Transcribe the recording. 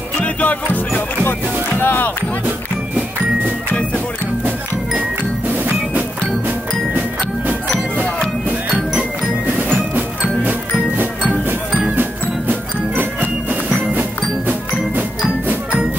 Tous les deux à gauche, les gars, votre droite. Voilà. Ok, c'est bon, les gars.